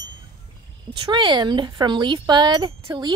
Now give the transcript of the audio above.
Trimmed from leaf bud to leaf